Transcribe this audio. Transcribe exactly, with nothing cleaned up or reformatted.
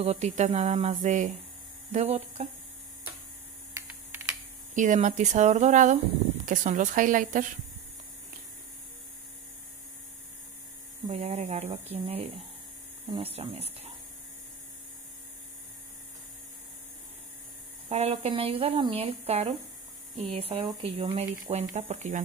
Gotitas nada más de, de vodka y de matizador dorado, que son los highlighters. Voy a agregarlo aquí en, el, en nuestra mezcla. Para lo que me ayuda la miel Caro, y es algo que yo me di cuenta porque yo